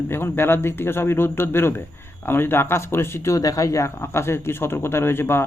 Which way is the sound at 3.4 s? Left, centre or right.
Left.